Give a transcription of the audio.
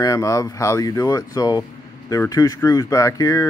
Of how you do it. So there were two screws back here.